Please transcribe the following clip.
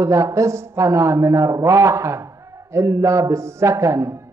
قسطنا من الراحة إلا بالسكن.